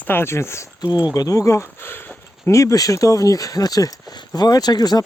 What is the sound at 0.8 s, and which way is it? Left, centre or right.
Speech, left.